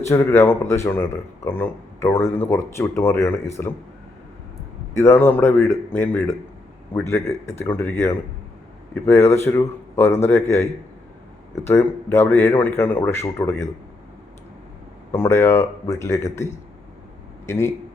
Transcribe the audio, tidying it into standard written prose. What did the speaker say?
ഒരു ഗ്രാമപ്രദേശമാണ് കേട്ടോ. കാരണം ടൗണിൽ നിന്ന് കുറച്ച് വിട്ടുമാറിയാണ് ഈ സ്ഥലം. ഇതാണ് നമ്മുടെ വീട്, മെയിൻ വീട്. വീട്ടിലേക്ക് എത്തിക്കൊണ്ടിരിക്കുകയാണ്. ഇപ്പോൾ ഏകദേശം ഒരു 11:30 ആയി. ഇത്രയും രാവിലെ 7 മണിക്കാണ് അവിടെ ഷൂട്ട് തുടങ്ങിയത്. നമ്മുടെ ആ വീട്ടിലേക്കെത്തി. ഇനി.